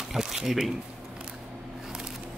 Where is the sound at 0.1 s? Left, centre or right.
Centre.